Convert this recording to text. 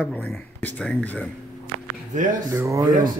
Leveling these things and this the oil.